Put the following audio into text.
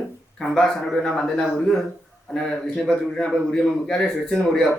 ખંભા સનડોના મંદિરના ઉર્યું અને વિષ્ણુપત્ર ઉર્યામાં મૂક્યા છે. સ્વચ્છ ઉરિયા.